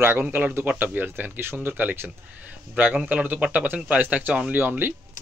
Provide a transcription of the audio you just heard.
Dragon colour dupatta viewers, দেখেন কি সুন্দর collection, dragon colour dupatta পাচ্ছেন, প্রাইস থাকছে অনলি।